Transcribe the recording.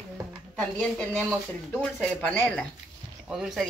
También tenemos el dulce de panela o dulce de